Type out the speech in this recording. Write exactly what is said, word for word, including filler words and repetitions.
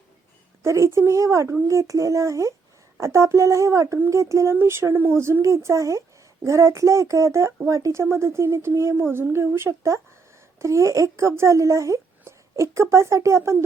तर इथे मी हे वाटून घेतलेलं आहे. आता आपल्याला हे वाटून घेतलेलं मिश्रण मोजून घ्यायचं आहे. घरातल्या एखाद्या वाटीच्या मदतीने तुम्ही हे मोजून घेऊ शकता. तर हे एक कप झालेलं आहे. एक कपासाठी आपण.